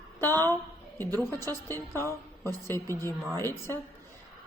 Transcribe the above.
Та і друга частинка, ось цей підіймається.